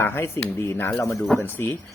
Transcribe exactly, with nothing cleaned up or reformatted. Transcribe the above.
ให้สิ่งดีนะ เรามาดูกันซิ